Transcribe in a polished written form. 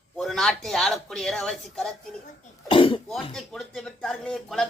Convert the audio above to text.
ஒரு நாட்டை ஆளக்கூடிய இளவரசி கரத்தில் கோட்டை கொடுத்து விட்டார்களே. கொலை.